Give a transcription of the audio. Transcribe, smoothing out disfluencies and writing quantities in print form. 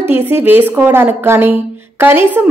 తీసి వేసుకోవడానికి కానీ కనీసం.